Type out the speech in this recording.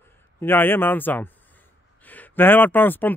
Jajamensan. Det här vart bara en spontan.